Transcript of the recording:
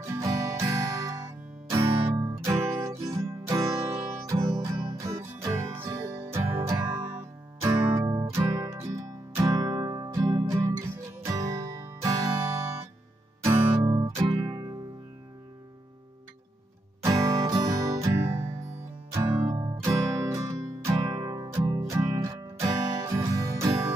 Who's crazy? Crazy.